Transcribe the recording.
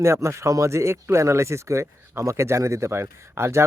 আপনার সমাজে একটু অ্যানালাইসিস করে আমাকে জানিয়ে দিতে পারেন। আর যারা